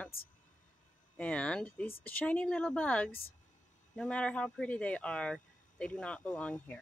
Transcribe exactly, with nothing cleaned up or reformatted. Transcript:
And these shiny little bugs, no matter how pretty they are, they do not belong here.